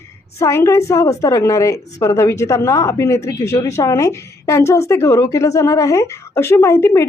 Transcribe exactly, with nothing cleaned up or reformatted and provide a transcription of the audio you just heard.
सायंकाळी सहा वाजता रंगणार आहे. स्पर्धा विजेत्यांना अभिनेत्री किशोरी शहाणे यांच्या हस्ते गौरव केला जाणार आहे, अशी माहिती.